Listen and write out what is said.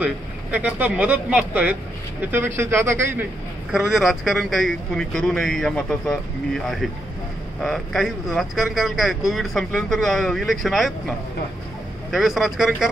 त्याकरता मदत मागतायत, याच्यापेक्षा जादा काही नाही. खरं म्हणजे राजकारण काही कुणी करू नये या मताचा मी आहे. काही राजकारण करायला काय, कोविड संपल्यानंतर इलेक्शन आहेत ना, त्यावेळेस राजकारण.